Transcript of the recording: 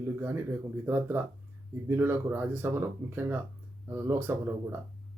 కానీ లేకుంటే ఇతరత్ర ఈ బిల్లులకు రాజ్యసభలో, ముఖ్యంగా లోక్సభలో కూడా.